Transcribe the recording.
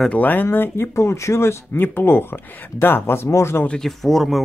Редлайна, и получилось неплохо. Да, возможно, вот эти формы.